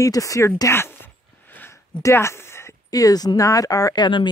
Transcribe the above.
Need to fear death. Death is not our enemy.